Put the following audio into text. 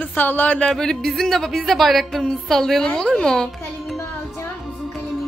Sallarlar böyle, biz de bayraklarımızı sallayalım, olur mu? Kalemimi alacağım. Uzun kalemimi.